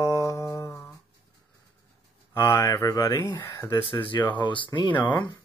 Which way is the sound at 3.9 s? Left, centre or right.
Left.